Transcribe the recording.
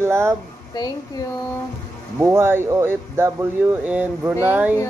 Love. Thank you. Buhay OFW in Brunei. Thank you.